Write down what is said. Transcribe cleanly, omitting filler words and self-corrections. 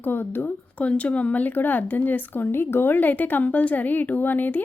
అనుకోవద్దు, కొంచెం మమ్మల్ని కూడా అర్థం చేసుకోండి. గోల్డ్ అయితే కంపల్సరీ ఈ 2 అనేది.